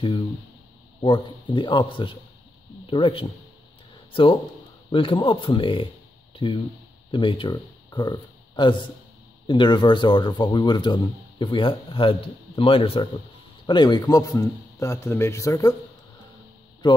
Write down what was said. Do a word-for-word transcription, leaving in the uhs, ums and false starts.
To work in the opposite direction. So we'll come up from A to the major curve, as in the reverse order of what we would have done if we ha had the minor circle. But anyway, come up from that to the major circle, draw.